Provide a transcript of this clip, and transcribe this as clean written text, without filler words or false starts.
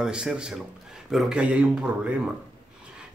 Agradecérselo. Pero que ahí hay un problema.